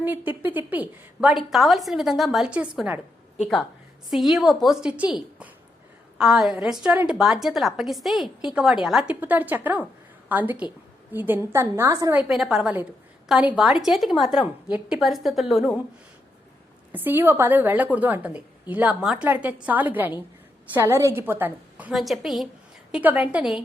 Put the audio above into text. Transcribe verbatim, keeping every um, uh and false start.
తిప్పి తిప్పి వాడికి కావలసిన విధంగా మలిచేసుకున్నాడు. ఇక సీఈఓ పోస్ట్ ఇచ్చి ఆ రెస్టారెంట్ బాధ్యతలు అప్పగిస్తే ఇక వాడు ఎలా తిప్పుతాడు చక్రం? అందుకే ఇదెంత నాశనం అయిపోయినా పర్వాలేదు, కానీ వాడి చేతికి మాత్రం ఎట్టి పరిస్థితుల్లోనూ సీఈఓ పదవి వెళ్ళకూడదు అంటుంది. ఇలా మాట్లాడితే చాలు గ్రాని, చెలరేగిపోతాను అని చెప్పి ఇక వెంటనే.